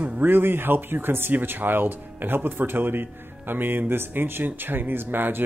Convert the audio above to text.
Really help you conceive a child and help with fertility. I mean, this ancient Chinese magic.